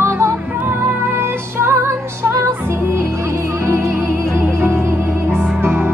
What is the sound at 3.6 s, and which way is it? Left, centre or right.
Music, right.